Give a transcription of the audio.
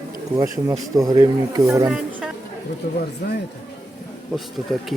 Квашена 100 гривень кілограм. Ви товар знаєте? Ось то такі.